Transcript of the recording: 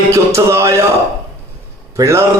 ഒത്തതായ പിളർന്ന.